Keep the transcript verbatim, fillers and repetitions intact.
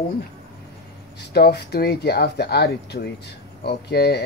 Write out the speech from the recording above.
Stuff to it, you have to add it to it, okay?